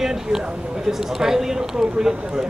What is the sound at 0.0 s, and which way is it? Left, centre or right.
Speech, centre.